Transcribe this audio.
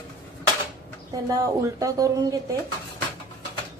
त्याला उलट करून घेते.